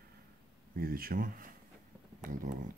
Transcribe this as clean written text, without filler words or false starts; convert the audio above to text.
Vidjet ćemo. Jel dobro.